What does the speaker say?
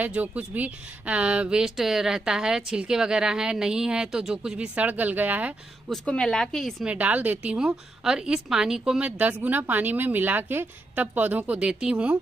जो कुछ भी वेस्ट रहता है, छिलके वगैरह हैं, नहीं है तो जो कुछ भी सड़ गल गया है उसको मैं ला के इसमें डाल देती हूँ और इस पानी को मैं 10 गुना पानी में मिला के तब पौधों को देती हूँ।